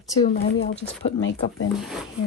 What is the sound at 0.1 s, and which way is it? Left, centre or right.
Speech, centre.